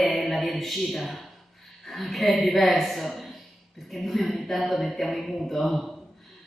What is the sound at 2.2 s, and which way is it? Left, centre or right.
Speech, left.